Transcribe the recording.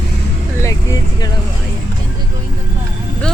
ಲಗೇಜ್ಗಳ.